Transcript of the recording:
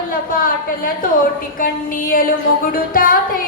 పాటల తోటి కన్నీయలు మొగుడు తాతయ్య.